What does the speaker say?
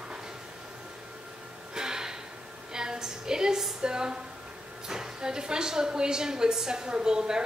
And it is the differential equation with separable